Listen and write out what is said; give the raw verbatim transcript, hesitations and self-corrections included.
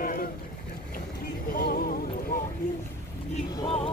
Keep on walking, keep on.